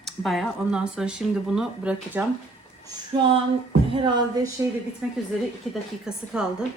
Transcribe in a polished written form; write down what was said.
Baya. Ondan sonra şimdi bunu bırakacağım. Şu an herhalde şey de bitmek üzere, 2 dakikası kaldı.